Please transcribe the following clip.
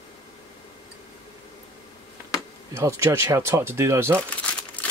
It's hard to judge how tight to do those up.